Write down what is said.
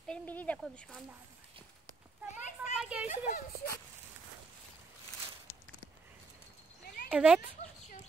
Benim biriyle konuşmam lazım. Tamam baba, görüşürüz. Evet.